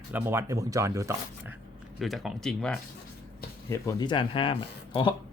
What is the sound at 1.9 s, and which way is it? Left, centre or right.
Speech, centre.